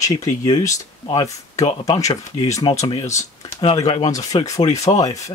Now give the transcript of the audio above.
Cheaply used. I've got a bunch of used multimeters. Another great one's a Fluke 45.